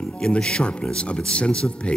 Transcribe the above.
In the sharpness of its sense of pace.